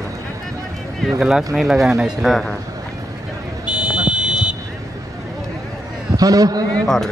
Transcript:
ये ग्लास नहीं लगाया ना इसलिए। हाँ हाँ। हेलो। और।